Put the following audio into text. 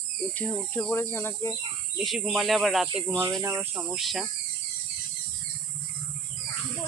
উঠে উঠে পড়েছে। ওনাকে বেশি ঘুমালে আবার রাতে ঘুমাবে না, আবার সমস্যা।